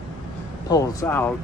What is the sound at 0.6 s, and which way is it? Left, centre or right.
Speech, centre.